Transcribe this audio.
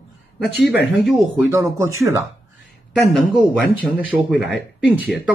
那基本上又回到了过去了，但能够完全的收回来，并且到。